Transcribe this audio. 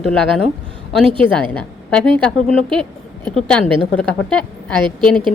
লাগানো অনেকে জানে না। পাইপিং কাপড়গুলোকে একটু টানবেন, উপরে কাপড়টা আগে টেনে টেনে।